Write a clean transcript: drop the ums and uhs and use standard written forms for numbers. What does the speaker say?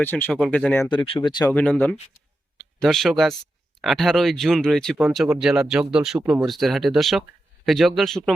রয়েছেন সকলকে জানাই আন্তরিক শুভেচ্ছা অভিনন্দন। দর্শক, আজ 18ই জুন রয়েছে পঞ্চগড় জেলার জগদল শুকনো মরিচের হাটে। দর্শক, এই জগদল শুকনো